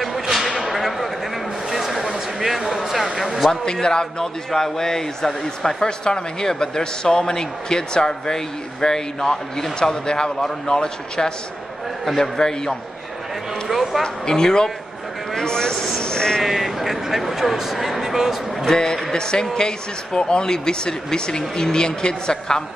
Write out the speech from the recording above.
Hay muchos niños, por ejemplo, que tienen muchísimo conocimiento, o sea, que han One thing that I've noticed right away is that it's my first tournament here, but there's so many kids are very, very not. You can tell that they have a lot of knowledge of chess, and they're very young. En Europa, In Europe, lo que veo es que hay muchos indios, muchos The same case is for only visiting Indian kids that come.